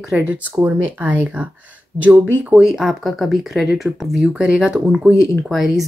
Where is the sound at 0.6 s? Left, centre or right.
Right.